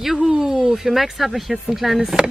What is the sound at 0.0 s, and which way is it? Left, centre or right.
Speech, centre.